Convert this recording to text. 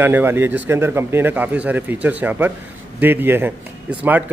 आने वाली है, जिसके अंदर कंपनी ने काफ़ी सारे फीचर्स यहाँ पर दे दिए हैं। स्मार्ट।